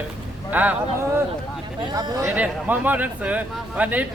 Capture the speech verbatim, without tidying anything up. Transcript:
อ้าว เดี๋ยวเดี๋ยวมอบมอบหนังสือวันนี้.